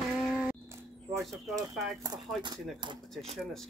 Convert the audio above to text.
Right, I've got a bag for heights in a competition that's